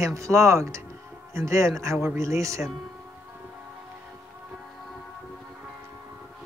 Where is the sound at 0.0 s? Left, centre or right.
Right.